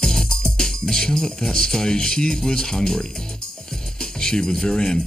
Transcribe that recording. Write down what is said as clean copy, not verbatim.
Michelle at that stage, she was hungry. She was very